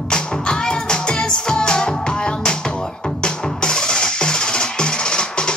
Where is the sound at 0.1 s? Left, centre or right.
Left.